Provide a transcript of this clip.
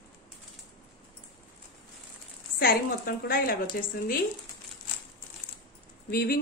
శారీ మొత్తం కూడా ఇలాగ వచ్చేస్తుంది. వీవింగ్.